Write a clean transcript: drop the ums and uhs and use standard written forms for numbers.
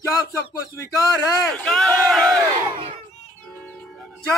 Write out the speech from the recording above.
क्या आप सबको स्वीकार है?